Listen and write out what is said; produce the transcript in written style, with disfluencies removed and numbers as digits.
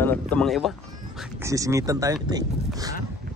Ito mga iba. Sisingitan tayo nito eh.